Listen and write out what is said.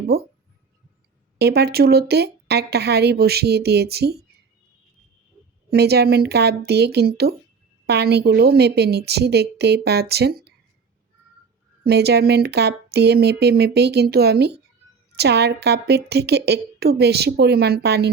এবার চুলোতে একটা হাঁড়ি বসিয়ে দিয়েছি। মেজারমেন্ট কাপ দিয়ে কিন্তু পানিগুলো মেপে নিচ্ছি, দেখতেই পাচ্ছেন। মেজারমেন্ট কাপ দিয়ে মেপে মেপেই কিন্তু আমি 4 কাপের থেকে একটু বেশি পরিমাণ পানি।